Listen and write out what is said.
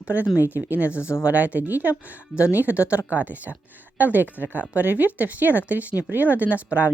Предметів і не дозволяйте дітям до них доторкатися. Електрика. Перевірте всі електричні прилади на справність.